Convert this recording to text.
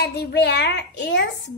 Teddy bear is.